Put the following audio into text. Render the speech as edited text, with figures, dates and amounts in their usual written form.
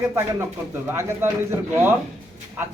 তাকে নক করতে হবে, আগে তার নিজের ঘর।